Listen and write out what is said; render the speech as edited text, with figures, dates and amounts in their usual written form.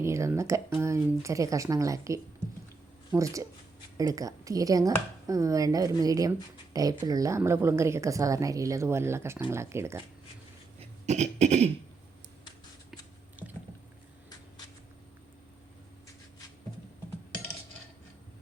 ഇനി ഇതൊന്ന് ചെറിയ കഷ്ണങ്ങളാക്കി മുറിച്ച് എടുക്കുക. തീരെ അങ്ങ് വേണ്ട, ഒരു മീഡിയം ടൈപ്പിലുള്ള, നമ്മൾ പുളിങ്കറിക്കൊക്കെ സാധാരണ അരിയില്ല അതുപോലുള്ള കഷ്ണങ്ങളാക്കി എടുക്കുക.